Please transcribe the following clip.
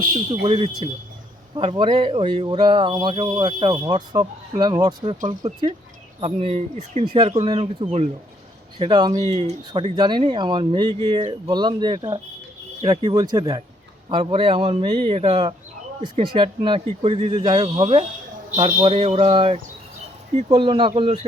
কিছু বলে দিচ্ছিলো। তারপরে ওই ওরা আমাকেও একটা হোয়াটসঅ্যাপ, আমি হোয়াটসঅ্যাপে ফোন করছি, আপনি স্ক্রিন শেয়ার করুন এরকম কিছু বললো। সেটা আমি সঠিক জানিনি। আমার মেয়েকে বললাম যে এটা এরা কী বলছে দেখ। তারপরে আমার মেয়ে এটা স্ক্রিন শেয়ার না কী করে দিয়েছে, যাই হোক হবে। তারপরে ওরা কী করলো না করলো সে।